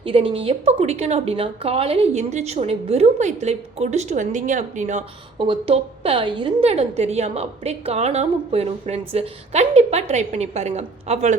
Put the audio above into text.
இதை நீங்கள் எப்போ குடிக்கணும் அப்படின்னா காலையில் எந்திரிச்சோடனே வெறும் வயிற்றுல குடிச்சிட்டு வந்தீங்க அப்படின்னா உங்கள் தொப்பை இருந்த இடம் தெரியாமல் அப்படியே காணாமல் போயிடும் ஃப்ரெண்ட்ஸு. கண்டிப்பாக ட்ரை பண்ணி பாருங்கள். அவ்வளோ.